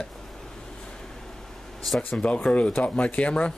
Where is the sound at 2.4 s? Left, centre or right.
Left.